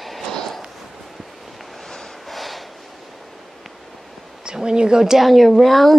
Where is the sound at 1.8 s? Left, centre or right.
Centre.